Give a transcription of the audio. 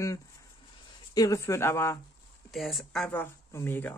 Irreführend, aber der ist einfach nur mega.